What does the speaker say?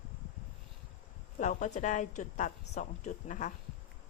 เราก็จะได้จุดตัด 2 จุดนะคะ